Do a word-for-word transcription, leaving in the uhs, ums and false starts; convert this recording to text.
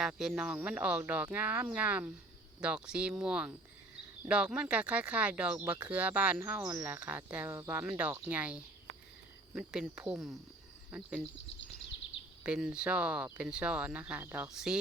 จ้าพี่น้องมันออกดอกงามงามดอกสีม่วง ดอกมันก็คล้ายๆ ดอกบะเขือบ้านเฮานั่นแหละค่ะ แต่ว่ามันดอกใหญ่ มันเป็นพุ่ม มันเป็น เป็นช่อเป็นช่อนะคะ ดอกสี